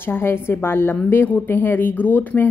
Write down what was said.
अच्छा है, इससे बाल लंबे होते हैं, रीग्रोथ में।